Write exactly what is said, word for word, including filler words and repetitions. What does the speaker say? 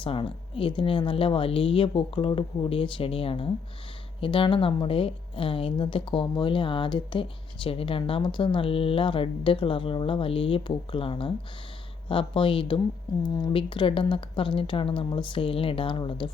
ആണ്. ഇതിന് നല്ല വലിയ പൂക്കളോട് കൂടിയ ചെടിയാണ്. ഇതാണ് നമ്മുടെ ഇന്നത്തെ കോംബോയിലെ ആദ്യത്തെ ചെടി. രണ്ടാമത്തത് നല്ല റെഡ് കളറിലുള്ള വലിയ പൂക്കളാണ്. അപ്പോൾ ഇതും ബിഗ് റെഡ് എന്നൊക്കെ പറഞ്ഞിട്ടാണ് നമ്മൾ സെയിലിന് ഇടാറുള്ളത്.